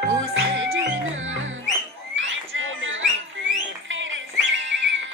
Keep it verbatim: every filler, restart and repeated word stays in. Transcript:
ओ सजना।